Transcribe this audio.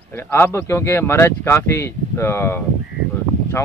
लेकिन अब क्योंकि मिर्च काफ़ी छाँव।